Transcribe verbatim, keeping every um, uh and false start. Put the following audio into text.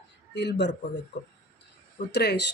ಇಲ್ಲಿ ಬರ್ಕೋಬೇಕು. ಉತ್ತರ ಎಷ್ಟು?